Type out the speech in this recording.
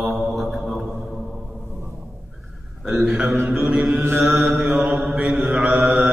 أكبر. الحمد لله رب العالمين.